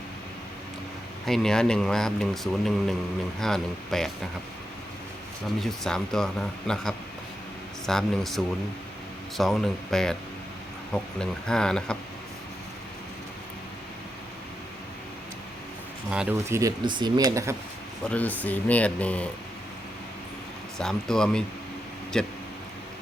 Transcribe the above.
ให้เหนือ1มาครับ10 11 15 18นะครับ เรามีชุด3ตัวนะครับ 310 218 615นะครับ มาดูทีเด็ดฤาษีเมธนะครับฤาษีเมธนี่3ตัวมี7